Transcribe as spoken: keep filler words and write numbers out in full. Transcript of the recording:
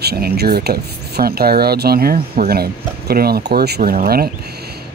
And Endura front tie rods on here. We're gonna put it on the course, we're gonna run it.